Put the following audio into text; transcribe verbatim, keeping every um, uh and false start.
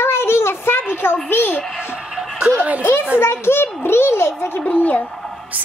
Galerinha, sabe que eu vi? Que Ah, isso daqui brilha, isso daqui brilha.